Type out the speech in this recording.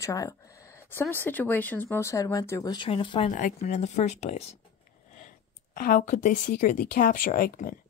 Trial. Some situations Mossad went through was trying to find Eichmann in the first place. How could they secretly capture Eichmann?